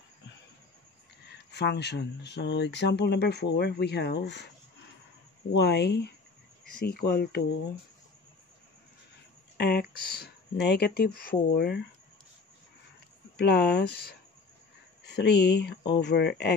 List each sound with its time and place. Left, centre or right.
1.5 s speech: left
5.5 s speech: left
9.6 s speech: left
13.4 s speech: left